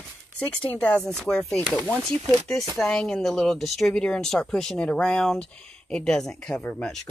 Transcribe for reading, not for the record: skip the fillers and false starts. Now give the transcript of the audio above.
16,000 square feet. But once you put this thing in the little distributor and start pushing it around, it doesn't cover much.